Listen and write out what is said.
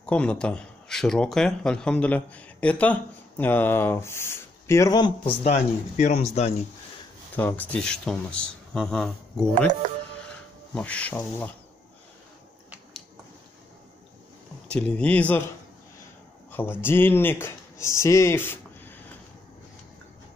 Комната широкая, альхамдулилля. Это в первом здании. В первом здании. Так, здесь что у нас? Ага, горы. Машаллах. Телевизор, холодильник, сейф.